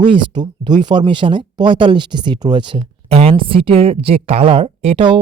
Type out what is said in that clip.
2:2 ফরমেশনে 45টি seat রয়েছে। And সিটের যে কালার, এটাও।